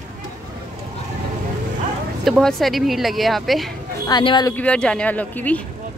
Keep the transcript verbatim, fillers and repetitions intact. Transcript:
तो बहुत सारी भीड़ लगी है यहाँ पे, आने वालों की भी और जाने वालों की भी।